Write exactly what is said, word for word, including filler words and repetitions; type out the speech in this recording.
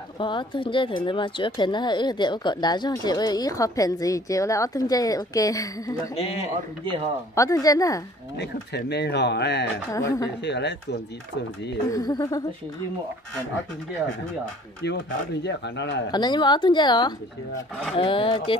Ờ, thun chơi thì mà chữa phèn nó hơi thì có đá cho chị ơi ít khó phèn gì chị là ở thun chơi ok. Ở thun chơi hả? Ở thun chơi nè. Này có phèn mê rồi này, tôi chỉ là lấy tuần gì tuần gì. Cái gì mà ở thun chơi à, chú à? Nhưng mà ở thun chơi khả năng là. Khả năng nhưng mà ở thun chơi rồi. Ờ, chị.